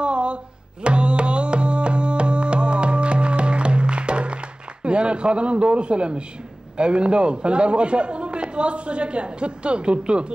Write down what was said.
Yani kadının doğru söylemiş. Evinde ol. Sen darbuka Onun bedduası tutacak yani. Tuttu. Tuttu.